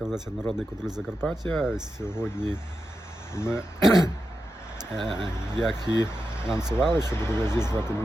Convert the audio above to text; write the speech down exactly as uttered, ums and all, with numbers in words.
Організація «Народний контроль Закарпаття». Сьогодні ми, е, як і анонсували, що будемо роз'їздувати.